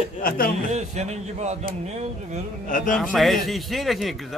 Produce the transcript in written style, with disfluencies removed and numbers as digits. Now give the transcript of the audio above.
Adam Niye? Senin gibi adam ne oldu? Verir ne? Ama Adam şimdi her şey istiyor şimdi kız.